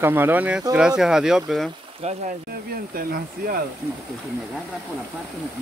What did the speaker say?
Camarones, gracias a Dios, ¿verdad? Gracias. Es bien tenaciado. No, que si me agarra por la parte, me